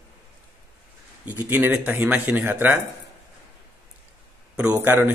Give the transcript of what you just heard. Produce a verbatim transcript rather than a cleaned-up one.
Y que tienen estas imágenes atrás, provocaron.